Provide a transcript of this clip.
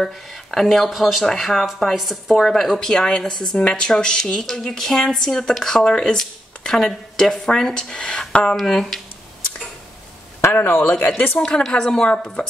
A nail polish that I have by Sephora by OPI, and this is Metrochic. You can see that the color is kind of different. I don't know, like this one kind of has a more